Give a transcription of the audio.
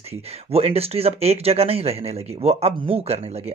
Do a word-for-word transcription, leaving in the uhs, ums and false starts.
थी, वो इंडस्ट्रीज अब एक जगह नहीं रहने लगी, वो अब मूव करने लगे।